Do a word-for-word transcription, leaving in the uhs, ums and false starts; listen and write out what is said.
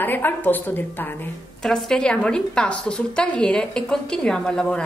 Al posto del pane. Trasferiamo l'impasto sul tagliere e continuiamo a lavorare.